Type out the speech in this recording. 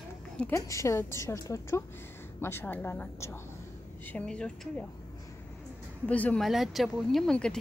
ግን ቲሸርቶቹ ማሻላ ናቸው። ሸሚዞቹ ያው ብዙም አላጀቡኝም እንግዲህ።